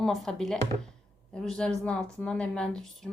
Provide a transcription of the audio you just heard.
Olmasa bile rujlarınızın altından nemlendirici sürmek.